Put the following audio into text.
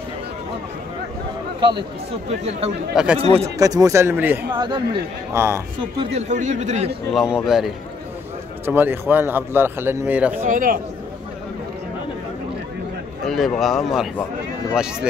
Qualité ال super ديال الحولي. كتموت على المليح. مع هذا المليح. السوبر ديال الحوليه البدريه. اللهم بارك. ثم الاخوان عبد الله خلى النميره اللي بغاها مرحبا، اللي بغى شي.